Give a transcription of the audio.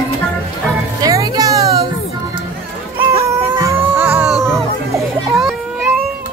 There he goes. Uh-oh.